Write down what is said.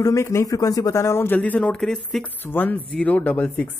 Video में एक नई फ्रीक्वेंसी बताने वाला हूँ, जल्दी से नोट करिए 61066।